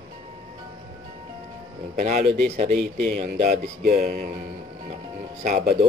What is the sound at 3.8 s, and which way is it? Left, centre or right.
Speech, right.